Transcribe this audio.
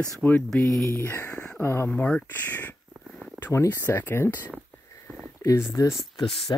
This would be March 22nd. Is this the